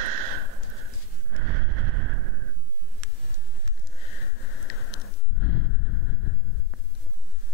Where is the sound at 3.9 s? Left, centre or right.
Left.